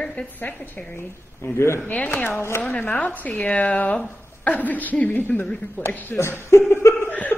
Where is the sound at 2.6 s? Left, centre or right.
Left.